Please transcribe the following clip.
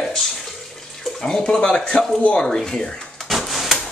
I'm going to put about a cup of water in here.